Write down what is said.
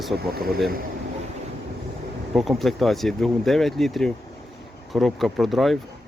Мотор 1. По комплектації двигун 9 літрів, коробка ProDrive.